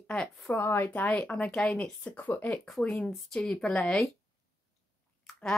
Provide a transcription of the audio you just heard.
Friday, and again it's the Queen's Jubilee.